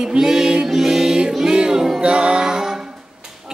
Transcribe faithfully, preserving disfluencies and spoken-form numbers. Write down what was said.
בלי בלי בלי עוגה.